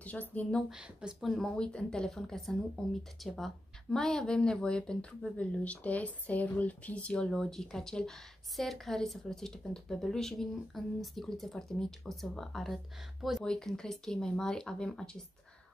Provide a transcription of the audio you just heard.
Jos. Din nou vă spun, mă uit în telefon ca să nu omit ceva. Mai avem nevoie pentru bebeluși de serul fiziologic, acel ser care se folosește pentru bebeluși, vin în sticluțe foarte mici, o să vă arăt. Apoi, când cresc ei mai mari, avem acest